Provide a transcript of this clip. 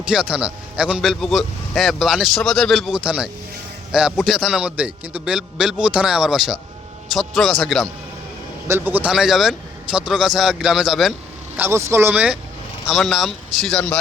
পুঠিয়া থানা। এখন বেলপুকুর, হ্যাঁ, বানেশ্বর বাজার বেলপুকুর থানায়, হ্যাঁ, পুঠিয়া থানার মধ্যেই, কিন্তু বেলপুকুর থানায় আমার বাসা, ছত্রগাছা গ্রাম। বেলপুকুর থানায় যাবেন, ছত্রগাছা গ্রামে যাবেন, কাগজ কলমে আমার নাম সিজান ভাই।